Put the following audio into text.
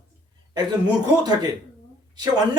একজন মূর্খও থাকে, সে অন্য।